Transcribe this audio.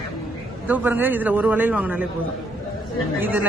இதோ பாருங்க, இதில் ஒரு வளையல் வாங்கினாலே போதும். இதில்.